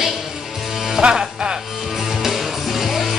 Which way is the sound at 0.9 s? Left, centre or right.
Centre.